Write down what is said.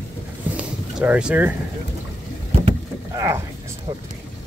Sorry, sir. Ah, he just hooked me.